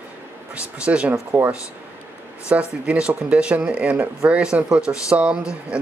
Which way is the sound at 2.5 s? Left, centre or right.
Centre.